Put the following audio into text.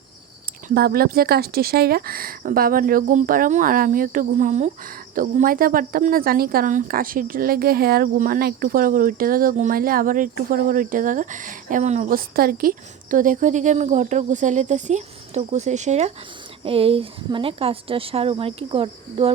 ভাবলাম যে কাজটি সাইরা বাবানরেও ঘুম পাড়ামু আর আমিও একটু ঘুমামু। তো ঘুমাইতে পারতাম না জানি, কারণ কাশির লেগে হ্যাঁ আর ঘুমানা, একটু পরে পরে উঠতে জায়গা, ঘুমাইলে আবার একটু পরে পরে উঠতে জায়গা, এমন অবস্থা আর কি। তো দেখো এদিকে আমি ঘরটার গুছাই লেতেছি। তো গুছাই সাইরা এই মানে কাজটা সারুম আর কি, ঘর দুয়ার।